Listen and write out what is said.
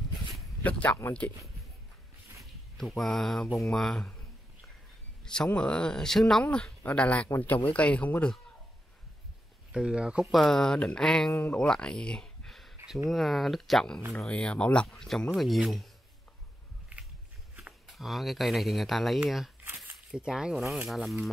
Đức Trọng anh chị, thuộc vùng sống ở xứ nóng đó. Ở Đà Lạt mình trồng cái cây không có được. Từ khúc Định An đổ lại xuống Đức Trọng rồi Bảo Lộc trồng rất là nhiều. Đó, cái cây này thì người ta lấy cái trái của nó người ta làm.